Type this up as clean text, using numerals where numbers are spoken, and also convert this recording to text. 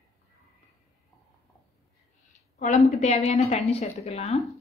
குழம்புக்கு தேவையான தண்ணி சேர்த்துக்கலாம்.